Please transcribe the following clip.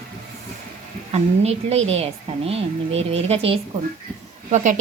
అన్నిట్లో ఇదే వేస్తానే, నేను వేరు వేరుగా చేసుకోను. ఒకటి.